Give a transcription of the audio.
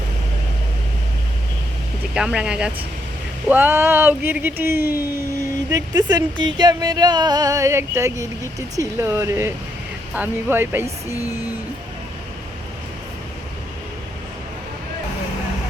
যে কামরাঙা গাছ। ওয়াও, গিরগিটি দেখতেছেন কি ক্যামেরায় একটা গিরগিটি ছিল রে, আমি ভয় পাইছি।